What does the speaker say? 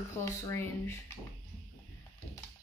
Close range.